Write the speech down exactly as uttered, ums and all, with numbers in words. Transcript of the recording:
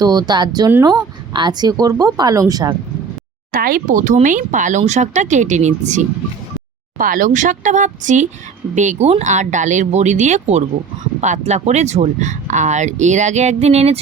তো তার জন্য আজকে করব পালং শাক। তাই প্রথমেই পালং শাকটা কেটে নিচ্ছি। পালং শাকটা ভাবছি বেগুন আর ডালের বড়ি দিয়ে করব, পাতলা করে ঝোল। আর এর আগে একদিন এনেছি।